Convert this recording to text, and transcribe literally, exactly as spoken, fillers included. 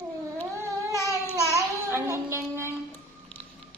Anh.